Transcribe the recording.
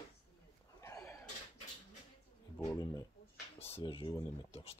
I boli me sve živo, nije me tak.